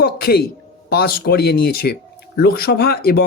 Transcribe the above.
কক্ষেই pass করিয়ে নিয়েছে। লোকসভা এবং।